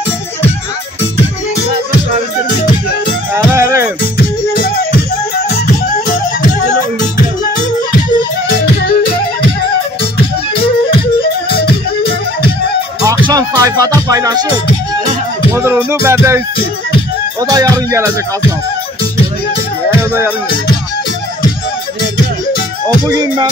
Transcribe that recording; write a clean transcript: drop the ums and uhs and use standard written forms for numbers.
Evet. Akşam sayfada paylaşır. Odur onu bende istiyor. O da yarın gelecek Hasan. O da yarın gelecek. O bugün ben.